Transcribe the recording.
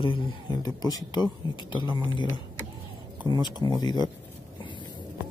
El depósito y quitar la manguera con más comodidad.